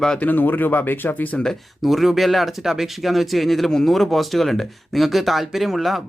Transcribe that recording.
വിഭാഗത്തിന് 100 രൂപ അപേക്ഷാ ഫീസ് ഉണ്ട്. 100 രൂപയെല്ലാം അടച്ചിട്ട് അപേക്ഷിക്കാന്ന് വെച്ച് കഴിഞ്ഞാൽ ഇതിൽ 300 പോസ്റ്റുകളുണ്ട്. നിങ്ങൾക്ക് താല്പര്യമുള്ള